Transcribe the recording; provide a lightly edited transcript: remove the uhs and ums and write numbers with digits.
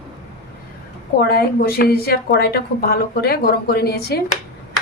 কড়াই বসিয়ে দিয়েছি, আর কড়াইটা খুব ভালো করে গরম করে নিয়েছি।